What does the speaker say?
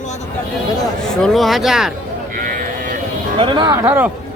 16,000। না, 18।